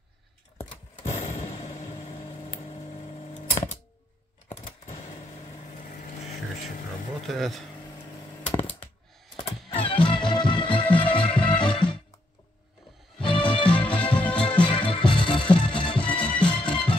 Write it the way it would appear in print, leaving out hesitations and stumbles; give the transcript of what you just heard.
Счетчик работает.